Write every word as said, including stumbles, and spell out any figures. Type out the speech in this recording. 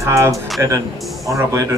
Have Eden, Honorable Eden.